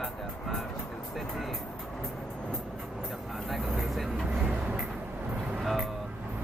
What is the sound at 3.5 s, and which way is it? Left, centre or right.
Vehicle, centre.